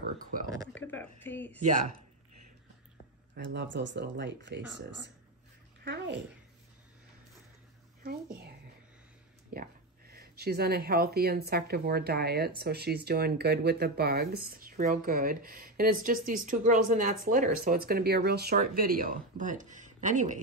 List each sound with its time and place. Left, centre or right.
0.0 s a sound: right
0.7 s speech: centre
3.3 s speech: right
8.0 s speech: right